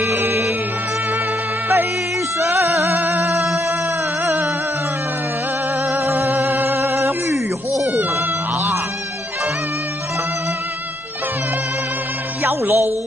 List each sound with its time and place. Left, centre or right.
0.0 s music: right
2.3 s music: right
2.6 s music: right
5.9 s music: right
6.1 s cat: right
12.4 s music: right